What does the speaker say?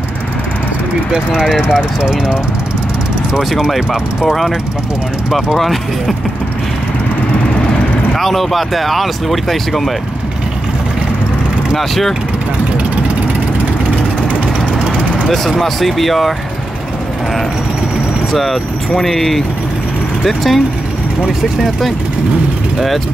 It's gonna be the best one out of everybody, so you know. So what's she gonna make? About 400? About 400. About 400? Yeah. I don't know about that. Honestly, what do you think she's gonna make? Not sure? Not sure. This is my CBR. It's a 2015, 2016, I think. It's